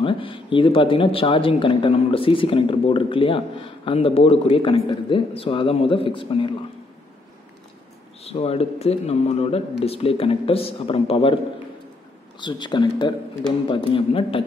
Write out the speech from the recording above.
இது பார்த்தீங்கன்னா charging connector, நம்மளோட CC connector board இருக்கு இல்லையா, அந்த போர்டுக்குரிய கனெக்டர் இது. ஸோ அதை மொதல் ஃபிக்ஸ் பண்ணிடலாம். ஸோ அடுத்து நம்மளோட டிஸ்பிளே கனெக்டர்ஸ், அப்புறம் பவர் சுவிட்ச் கனெக்டர், தென் பார்த்தீங்க அப்படின்னா டச்.